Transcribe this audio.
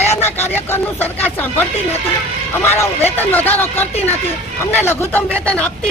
પાયાના કાર્યકરનું સરકાર સાંભળતી નથી, અમારો વેતન વધારો કરતી નથી, અમને લઘુત્તમ વેતન આપતી.